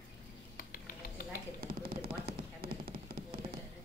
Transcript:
I like it, that look at watching cabinet.